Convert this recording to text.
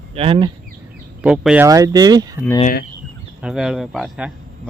ત્યાં ને પોપૈયા વાવી દેવી અને હવે હવે પાછા.